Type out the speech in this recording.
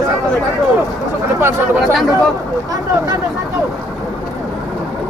Langsung ke depan, ke depan. Tando, tando, satu.